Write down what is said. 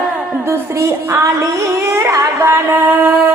दुसरी आली रागान.